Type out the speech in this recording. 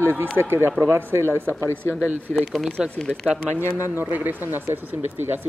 Les dice que de aprobarse la desaparición del fideicomiso al Cinvestav, mañana no regresan a hacer sus investigaciones.